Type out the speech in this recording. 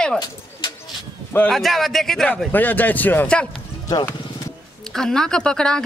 आ जा देखैत रहबै। भैया जाइ छियै। चल चल। कन्ना के पकड़ा।